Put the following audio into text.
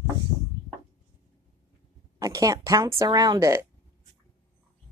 I can't pounce around it.